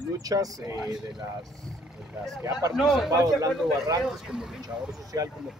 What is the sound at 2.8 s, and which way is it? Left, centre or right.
Speech, centre.